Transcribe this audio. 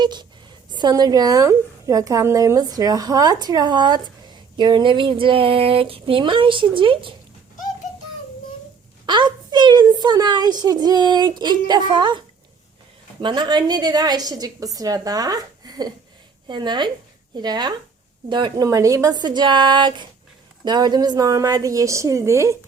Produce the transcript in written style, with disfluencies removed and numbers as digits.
Sanırım rakamlarımız rahat rahat görünebilecek. Değil mi Ayşecik? Evet annem. Aferin sana Ayşecik. İlk defa bana anne dedi Ayşecik bu sırada. Hemen Hira 4 numarayı basacak. Dördümüz normalde yeşildi.